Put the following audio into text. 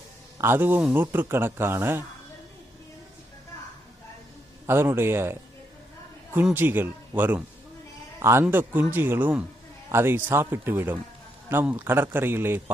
அதுவும் நூற்றுக்கணக்கான அதனுடைய குஞ்சிகள் வரும். அந்த குஞ்சிகளும் அதை சாப்பிட்டுவிடும். நம் கடற்கரையிலே.